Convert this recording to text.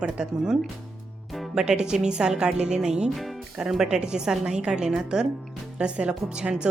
पडतात म्हणून. बटाट्याचे मी साल काढलेले नाही, कारण बटाट्याचे साल नाही काढले ना तर रस्स्याला खूप छान चव.